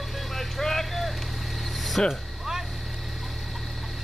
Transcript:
My tracker? What?